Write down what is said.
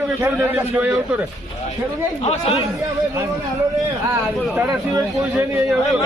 કોઈ નથી બીજો, અહીંયા આવતો રે. તારા સિવાય કોઈ છે નહીં અહીંયા. આવતો.